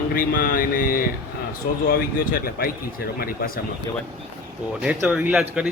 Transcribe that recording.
આંગળીમાં એને સોજો આવી ગયો છે, એટલે પાયકી છે અમારી ભાષામાં કહેવાય. તો નેચરલ ઈલાજ કરી.